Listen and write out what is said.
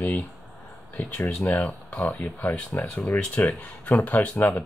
The picture is now part of your post, and that's all there is to it. If you want to post another